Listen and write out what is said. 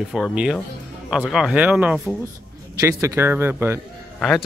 For a meal. I was like, oh, hell no, fools. Chase took care of it, but I had to.